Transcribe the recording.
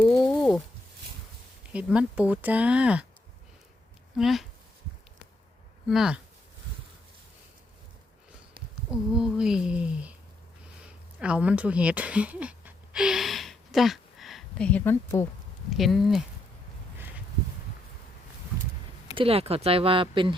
เห็ดมันปูจ้า ไง น่ะ โอ้ย เอามันสู่เห็ด จ้ะ แต่เห็ดมันปู เห็นนี่ ที่แรกเข้าใจว่าเป็น